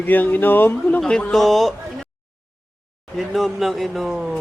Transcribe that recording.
Ang inom, walang hinto. Inom ng inom.